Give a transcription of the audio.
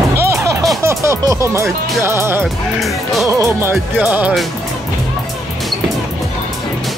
Oh my God. Oh my God.